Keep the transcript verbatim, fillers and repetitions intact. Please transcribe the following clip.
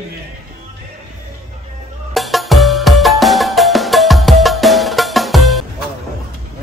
(no speech)